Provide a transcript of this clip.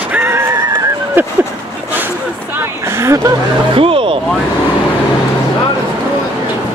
Cool. Not as cool as you.